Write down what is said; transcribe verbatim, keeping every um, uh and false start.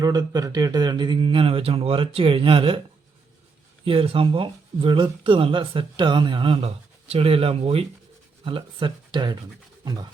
പുരട്ടിയിട്ട് രണ്ട് ഇതിങ്ങനെ വെച്ചുകൊണ്ട് ഉരച്ച് കഴിഞ്ഞാൽ ഈ ഒരു സംഭവം വെളുത്ത് നല്ല സെറ്റാകുന്നതാണ് കണ്ടോ. ചെളിയെല്ലാം പോയി നല്ല സെറ്റായിട്ടുണ്ട് കണ്ടോ.